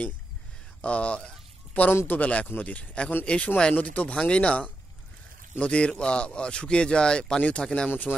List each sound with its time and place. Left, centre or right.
0.8 s a man's voice: centre